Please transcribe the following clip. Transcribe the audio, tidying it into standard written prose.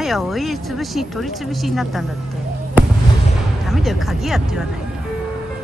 屋を追いつぶし取り潰しになったんだって。ダメだよ、鍵屋って言わないと。